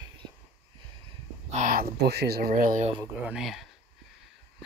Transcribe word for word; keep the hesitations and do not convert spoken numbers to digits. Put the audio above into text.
Ah, the bushes are really overgrown here.